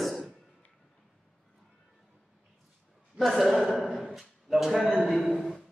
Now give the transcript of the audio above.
مثلا لو كان عندي.